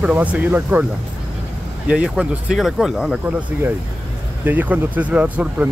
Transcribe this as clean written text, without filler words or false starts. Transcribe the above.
Pero va a seguir la cola. Y ahí es cuando sigue la cola, ¿eh? La cola sigue ahí. Y ahí es cuando usted se va a sorprender.